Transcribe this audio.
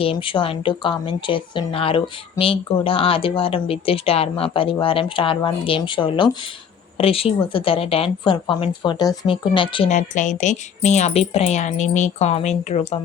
Game show అంటూ comment చేస్తున్నారు. మీకు కూడా ఆదివారం విత్ స్టార్ మా పరివారం star war game షోలో Rishi Vasudhara dance performance photos మీకు నచ్చినట్లయితే మీ అభిప్రాయాన్ని మీ కామెంట్ రూపంలో.